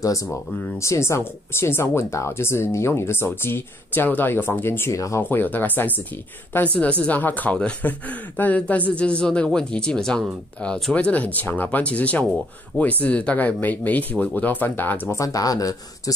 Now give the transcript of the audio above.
个什么，线上问答，就是你用你的手机加入到一个房间去，然后会有大概30题。但是呢，事实上他考的，但是就是说那个问题基本上，除非真的很强啦，不然其实像我，我也是大概每一题我都要翻答案。怎么翻答案呢？就